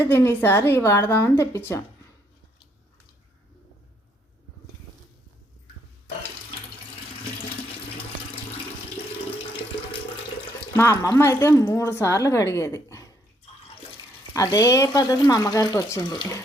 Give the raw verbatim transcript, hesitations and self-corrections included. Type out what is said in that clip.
దీన్ని ఈసారి వాడదామని తెప్పించాం. మా అమ్మమ్మ అయితే మూడు సార్లు కడిగేది. అదే పద్ధతి మా అమ్మగారికి వచ్చింది.